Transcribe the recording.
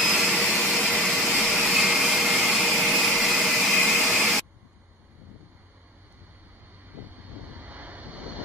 (no speech)